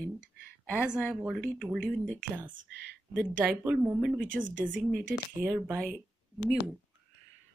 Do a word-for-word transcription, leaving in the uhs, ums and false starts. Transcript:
As I have already told you in the class, the dipole moment, which is designated here by mu.